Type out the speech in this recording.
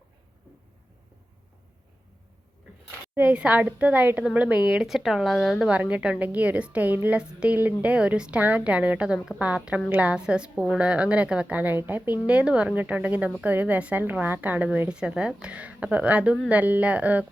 Guys, അടുത്തതായിട്ട് നമ്മൾ മേടിച്ചിട്ടുള്ളതെന്ന് പറഞ്ഞിട്ടുണ്ടെങ്കിൽ ഒരു സ്റ്റെയിൻലെസ് സ്റ്റീലിന്റെ ഒരു സ്റ്റാൻഡാണ് കേട്ടോ. നമുക്ക് പാത്രം, ഗ്ലാസ്, സ്പൂണ് അങ്ങനെയൊക്കെ വെക്കാനായിട്ട്. പിന്നെയെന്ന് പറഞ്ഞിട്ടുണ്ടെങ്കിൽ നമുക്കൊരു വെസൽ റാക്കാണ് മേടിച്ചത്. അപ്പം അതും നല്ല